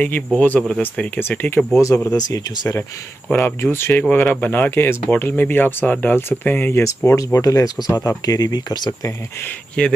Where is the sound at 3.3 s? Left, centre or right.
Left.